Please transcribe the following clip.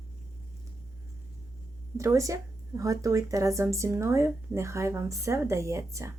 Друзі, готуйте разом зі мною, нехай вам все вдається!